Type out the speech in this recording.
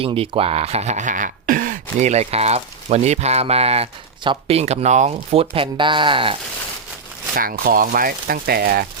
ดีกว่า นี่เลยครับ วันนี้พามาช้อปปิ้งกับน้องฟู้ดแพนด้า สั่งของไว้ตั้งแต่